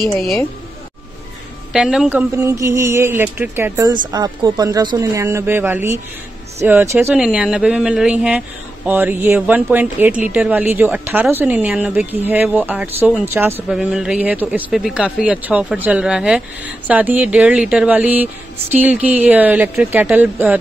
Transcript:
है ये tandem company की ही ये इलेक्ट्रिक केटल्स आपको 1599 वाली 699 में मिल रही हैं और ये 1.8 लीटर वाली जो 1899 की है वो 849 रुपए में मिल रही है। तो इस पे भी काफ़ी अच्छा ऑफर चल रहा है। साथ ही ये 1.5 लीटर वाली स्टील की इलेक्ट्रिक केटल